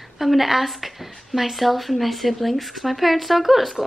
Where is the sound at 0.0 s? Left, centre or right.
Centre.